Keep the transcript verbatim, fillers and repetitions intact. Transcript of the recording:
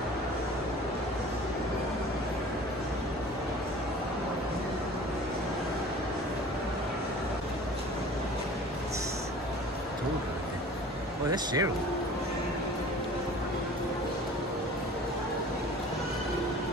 Oh, that's Cheryl.